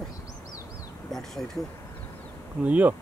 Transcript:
बाटो साइडको। यो।